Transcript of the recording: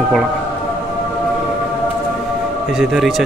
போகலாம். இதுதான் ரீசார்ஜ்.